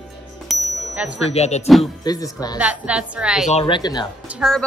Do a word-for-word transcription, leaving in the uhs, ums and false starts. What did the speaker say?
That's right. You got the two business class. That, that's right. It's on record now. Turbo.